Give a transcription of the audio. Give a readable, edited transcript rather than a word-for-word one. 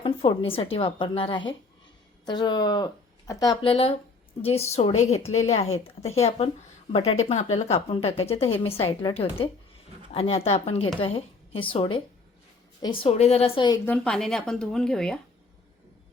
आपण फोडणीसाठी वापरणार आहे. तर आता आपल्याला जे सोडे घेतलेले आहेत, आता हे आपण बटाटे पण आपल्याला कापून टाकायचे, तर हे मी साईडला ठेवते. आणि आता आपण घेतो आहे हे सोडे. हे सोडे जरासं एक दोन पाण्याने आपण धुवून घेऊया.